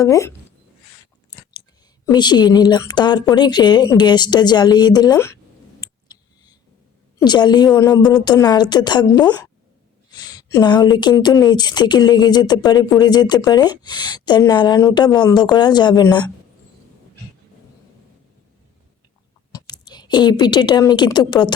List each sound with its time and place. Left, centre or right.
0.0 s speech: centre
2.0 s speech: centre
5.8 s a sound: centre
7.2 s speech: centre
19.5 s speech: centre